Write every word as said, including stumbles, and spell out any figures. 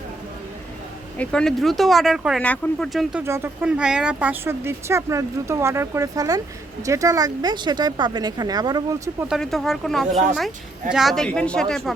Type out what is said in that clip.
এই কারণে দ্রুত অর্ডার করেন। এখন পর্যন্ত যতক্ষণ ভাইয়ারা পাঁচশো দিচ্ছে, আপনারা দ্রুত অর্ডার করে ফেলেন। যেটা লাগবে সেটাই পাবেন এখানে। আবারও বলছি, প্রতারিত হওয়ার কোনো অপশন নাই, যা দেখবেন সেটাই পাবেন।